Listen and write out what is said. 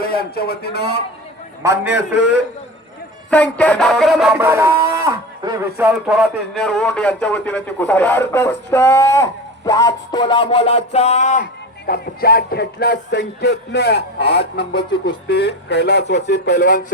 यांच्या वतीनं मान्य श्री संकेत आक्रमक झाला. श्री विशाल थोरात इंजिनियर ओंड यांच्या वतीनं ती कुस्ती आहे. जबरदस्त, त्याच तोला मोलाचा कब्जा घेतला संकेतनं. 8 नंबरची कुस्ती कैलासवासी पैलवान.